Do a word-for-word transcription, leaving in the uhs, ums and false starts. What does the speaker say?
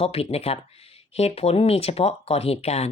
เขาผิดนะครับ เหตุผลมีเฉพาะก่อนเหตุการณ์